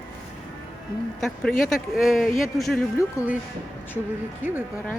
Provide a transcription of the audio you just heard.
Так, я дуже люблю, коли чоловіки вибирають.